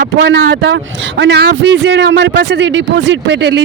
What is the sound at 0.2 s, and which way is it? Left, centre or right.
A man's voice, right.